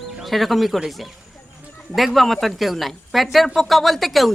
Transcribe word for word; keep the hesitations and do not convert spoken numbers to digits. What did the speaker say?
সেরকমই করেছে। দেখবো আমার তো কেউ নাই, পেটের পোকা বলতে কেউ।